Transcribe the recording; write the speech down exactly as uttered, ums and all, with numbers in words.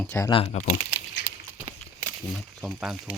ชาล่าครับผม ที่มาชมปางสูง